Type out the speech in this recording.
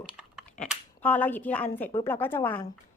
อ่ะพอเราหยิบทีละอันเสร็จปุ๊บเราก็จะวาง